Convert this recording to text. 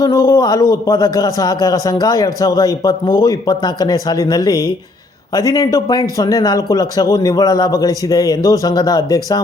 ನೂರು ಹಾಲು ಉತ್ಪಾದಕರ ಸಹಕಾರ ಸಂಘ 2023-24ನೇ ಸಾಲಿನಲ್ಲಿ 18.04 ಲಕ್ಷ ರು ನಿವ್ವಳ ಲಾಭ ಗಳಿಸಿದೆ ಎಂದು ಸಂಘದ ಅಧ್ಯಕ್ಷ.